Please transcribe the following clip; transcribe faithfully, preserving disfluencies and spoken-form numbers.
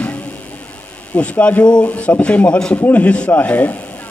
उसका जो सबसे महत्वपूर्ण हिस्सा है।